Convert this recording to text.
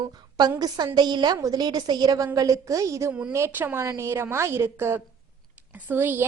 பங்கு சந்தையில முதலீடு செய்யறவங்களுக்கு இது முன்னேற்றமான நேரமா இருக்கு. சூரியன்.